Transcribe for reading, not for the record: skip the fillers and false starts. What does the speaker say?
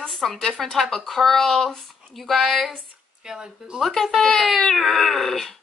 This is some different type of curls, you guys. Yeah, like this. Look at that.